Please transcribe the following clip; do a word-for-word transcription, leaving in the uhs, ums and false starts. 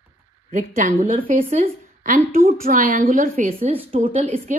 rectangular faces and two triangular faces. Total इसके।